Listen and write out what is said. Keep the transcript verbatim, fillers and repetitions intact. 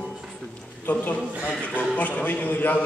Тобто, кошти виділили.